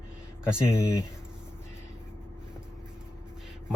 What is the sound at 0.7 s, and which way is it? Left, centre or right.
Speech, centre.